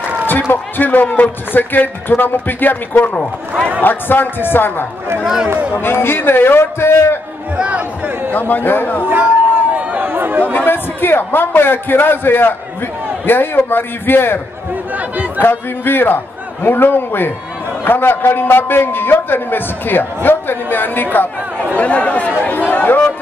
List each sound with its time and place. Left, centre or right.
0.3 s a man's voice: left
7.5 s speech: right
8.3 s a man's voice: left
9.0 s speech: right
10.0 s chatter: right
10.5 s a man's voice: left
21.7 s a man's voice: left